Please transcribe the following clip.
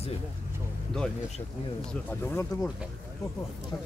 Doj. A do më të burë? Po.